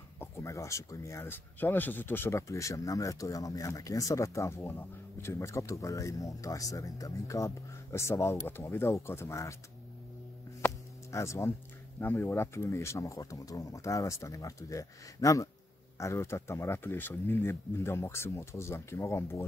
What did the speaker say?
Akkor meglássuk, hogy milyen lesz. Sajnos az utolsó repülésem nem lett olyan, amilyennek én szerettem volna, úgyhogy majd kaptok belőle egy montázst szerintem inkább. Összeválogatom a videókat, mert ez van. Nem jó repülni, és nem akartam a drónomat elveszteni, mert ugye nem erőltettem a repülést, hogy minden maximumot hozzam ki magamból.